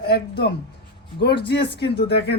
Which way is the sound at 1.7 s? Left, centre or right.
Left.